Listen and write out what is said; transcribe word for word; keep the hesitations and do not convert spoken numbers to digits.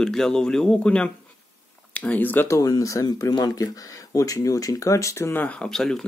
Для ловли окуня. Изготовлены сами приманки очень и очень качественно, абсолютно.